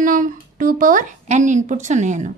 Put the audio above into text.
2 power n inputs ఉన్నాయన్నాం.